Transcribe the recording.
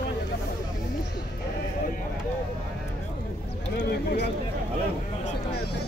Valeu.